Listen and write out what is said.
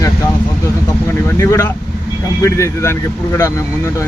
చాలా సంతోషం. తప్పకుండా ఇవన్నీ కూడా కంప్లీట్ చేసే దానికి ఎప్పుడు కూడా మేము ముందుంటాం.